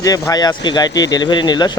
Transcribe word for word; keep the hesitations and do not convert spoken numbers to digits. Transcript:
যে ভাই আজকে গাড়িটি ডেলিভারি নিল।